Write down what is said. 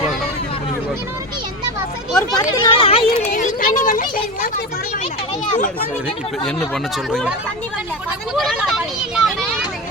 ஒரு 10 நாள் ஆயிரும் எங்களுக்கு தண்ணி வரல. சரி, ஓகே, பரவாயில்ல. சரி, இப்போ என்ன பண்ண சொல்கிறீங்க? தண்ணி வரல, 15 நாள் தண்ணி இல்லாம.